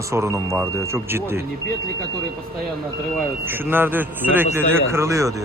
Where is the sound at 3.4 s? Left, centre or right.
Centre.